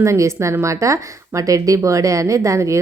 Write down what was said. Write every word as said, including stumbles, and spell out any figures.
గీస్తున్నాను అనమాట. మా టెడ్డీ బర్త్డే అని దానికి.